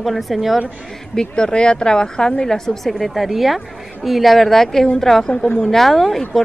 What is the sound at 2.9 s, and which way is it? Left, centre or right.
A woman's voice, centre.